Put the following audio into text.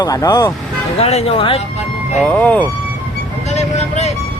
Ano? Ang galing yung height. Oo. Ang galing mo lang, pre.